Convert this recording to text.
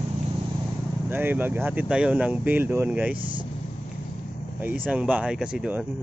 Dahil maghatid tayo ng bill doon guys. May isang bahay kasi doon.